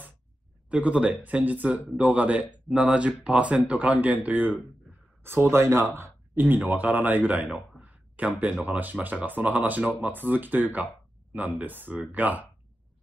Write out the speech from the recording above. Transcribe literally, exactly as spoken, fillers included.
ということで、先日動画でななじゅっパーセント還元という壮大な意味のわからないぐらいのキャンペーンのお話しましたが、その話の、まあ、続きというかなんですが、